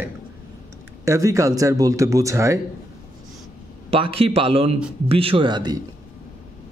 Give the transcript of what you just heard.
অ্যাভিকালচার বলতে বোঝায় পাখি পালন বিষয়াদি।